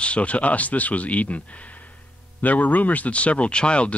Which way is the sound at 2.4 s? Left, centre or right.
Left.